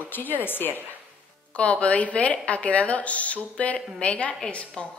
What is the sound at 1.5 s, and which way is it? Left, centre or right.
A woman's voice, left.